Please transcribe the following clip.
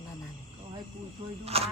นั่นๆก็ให้ปู่ช่วยด้วย